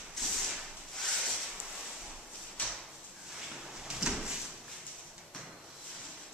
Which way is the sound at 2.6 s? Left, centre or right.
Left.